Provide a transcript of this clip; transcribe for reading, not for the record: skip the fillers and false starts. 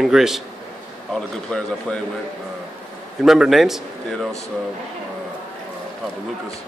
In Greece? All the good players I played with. You remember names? Theodoros, Papaloukas.